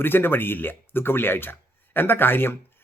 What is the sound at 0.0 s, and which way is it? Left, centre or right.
Speech, left.